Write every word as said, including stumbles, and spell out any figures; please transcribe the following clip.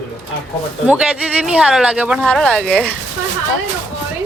આખો પટ્ટો. હું કહેતી હતી નહીં હારો લાગે, પણ હારો લાગે. પણ હારે. ઓરેન્જ.